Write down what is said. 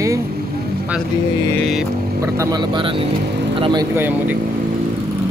Pas di pertama Lebaran ini ramai juga yang mudik.